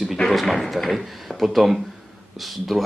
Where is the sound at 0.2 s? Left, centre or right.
Centre.